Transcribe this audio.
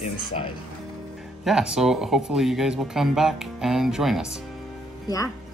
Inside. Yeah, so hopefully you guys will come back and join us. Yeah.